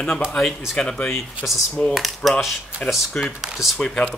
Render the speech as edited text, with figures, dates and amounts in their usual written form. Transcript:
And number 8 is going to be just a small brush and a scoop to sweep out the